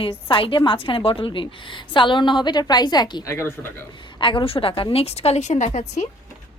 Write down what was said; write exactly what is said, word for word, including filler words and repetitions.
সাইডে, মাঝখানে bottle green. Salwar হবে। এটার প্রাইস একই? এগারোশো টাকা। এগারোশো টাকা। নেক্সট কালেকশন দেখাচ্ছি।